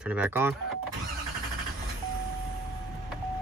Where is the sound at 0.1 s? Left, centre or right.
Centre.